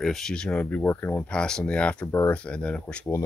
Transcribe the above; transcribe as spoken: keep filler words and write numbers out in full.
If she's gonna be working on passing the afterbirth, and then of course we'll know.